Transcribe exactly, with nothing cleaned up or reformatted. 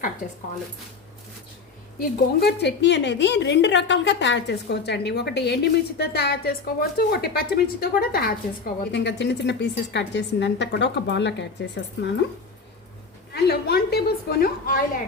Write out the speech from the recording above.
Cut చేసుకోవాలి. ఈ గోంగూర చట్నీ అనేది రెండు రకాలుగా తయారు చేసుకోవచ్చు అండి. ఒకటి ఎండుమిర్చితో తయారు చేసుకోవచ్చు, ఒకటి పచ్చిమిర్చితో కూడా తయారు చేసుకోవచ్చు. ఇంకా చిన్న చిన్న పీసెస్ కట్ చేసిందంతా కూడా ఒక బౌల్లోకి యాడ్ చేసేస్తున్నాను. And one table spoon oil add.